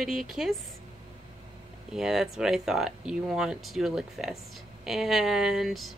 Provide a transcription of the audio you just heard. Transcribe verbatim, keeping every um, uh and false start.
A kiss? Yeah, that's what I thought. You want to do a lick fest. And